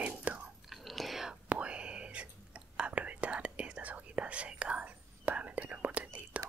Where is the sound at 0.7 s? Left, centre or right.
Centre.